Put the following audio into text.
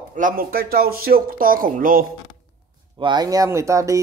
Là một cây trâu siêu to khổng lồ. Và anh em người ta đi.